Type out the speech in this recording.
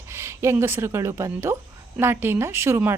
ಹೆಂಗಸರುಗಳು ಬಂದು ನಾಟಿನ ಶುರು.